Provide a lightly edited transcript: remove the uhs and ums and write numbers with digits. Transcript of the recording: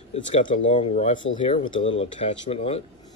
It's got the long rifle here with the little attachment on it.